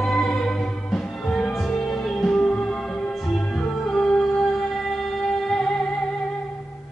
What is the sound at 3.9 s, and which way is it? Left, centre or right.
Music, centre.